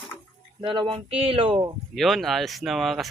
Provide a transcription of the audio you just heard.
2 kilo. Yun, ayos na, mga.